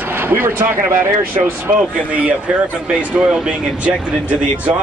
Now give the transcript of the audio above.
We were talking about airshow smoke and the paraffin-based oil being injected into the exhaust.